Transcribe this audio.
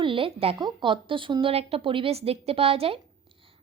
দেখো কত সুন্দর একটা পরিবেশ দেখতে পাওয়া যায়।